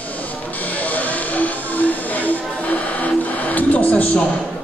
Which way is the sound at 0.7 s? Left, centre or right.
Left.